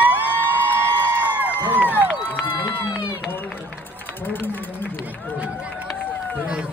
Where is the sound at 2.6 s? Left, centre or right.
Right.